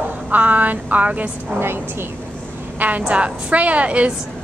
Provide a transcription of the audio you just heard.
on August 19th. And Freya is